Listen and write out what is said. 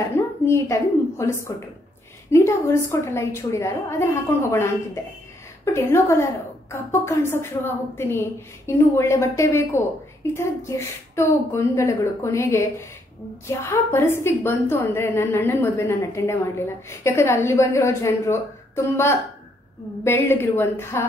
ನೀಟಾಗಿ ಹೊಲಿಸ್ಕೊಟ್ರು. ನೀಟಾಗಿ ಹೊಲಿಸ್ಕೊಟ್ರಲ್ಲ ಈ ಚೂಡಿದಾರು, ಅದನ್ನು ಹಾಕೊಂಡು ಹೋಗೋಣ ಅಂತಿದ್ದೆ. But yellow colour ಕಪ್ಪಗೆ ಕಾಣಿಸೋಕೆ ಶುರುವಾಗಿ ಹೋಗ್ತೀನಿ, ಇನ್ನೂ ಒಳ್ಳೆ ಬಟ್ಟೆ ಬೇಕು, ಈ ಥರದ್ದು ಎಷ್ಟೋ ಗೊಂದಲಗಳು. ಕೊನೆಗೆ ಯಾವ ಪರಿಸ್ಥಿತಿಗೆ ಬಂತು ಅಂದರೆ ನನ್ನ ಅಣ್ಣನ ಮದುವೆ ನಾನು ಅಟೆಂಡೇ ಮಾಡಲಿಲ್ಲ. ಯಾಕಂದರೆ ಅಲ್ಲಿ ಬಂದಿರೋ ಜನರು ತುಂಬ ಬೆಳ್ಳಗಿರುವಂತಹ.